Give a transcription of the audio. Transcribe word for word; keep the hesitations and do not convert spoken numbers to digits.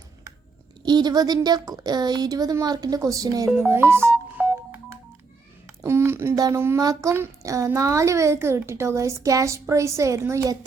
ഇരുപതിന്റെ ഇരുപത് മാർക്കിന്റെ ക്വസ്റ്റ്യൻ ആയിരുന്നു ഗൈസ്. എന്താണ്, ഉമ്മാക്കും ആ, നാല് പേർക്ക് കിട്ടിട്ടോ guys. Cash prize ആയിരുന്നു.